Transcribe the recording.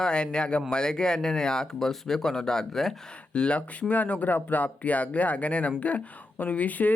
ಎಣ್ಣೆ ಹಾಗೆ ಮಳಿಗೆ ಎಣ್ಣೆನ ಯಾಕೆ ಬಳಸಬೇಕು ಅನ್ನೋದಾದರೆ, ಲಕ್ಷ್ಮಿ ಅನುಗ್ರಹ ಪ್ರಾಪ್ತಿಯಾಗಲಿ, ಹಾಗೆಯೇ ನಮಗೆ ಒಂದು ವಿಶೇಷ.